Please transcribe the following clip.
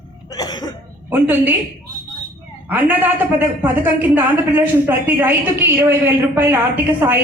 ఉంటుంది. అన్నదాత పథకం కింద ఆంధ్రప్రదేశ్ ప్రతి రైతుకి 20,000 రూపాయల ఆర్థిక సాయం.